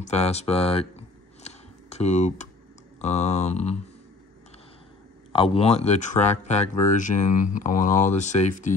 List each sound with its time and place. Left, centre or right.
0.0 s a sound: centre
3.0 s speech: centre
5.3 s speech: centre